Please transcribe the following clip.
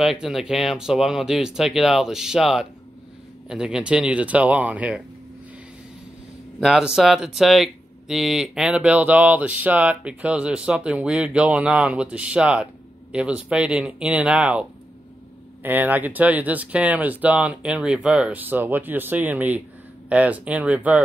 In the cam, so what I'm going to do is take it out of the shot and then continue to tell on here. Now I decided to take the Annabelle doll the shot because there's something weird going on with the shot. It was fading in and out. And I can tell you this cam is done in reverse. So what you're seeing me as in reverse.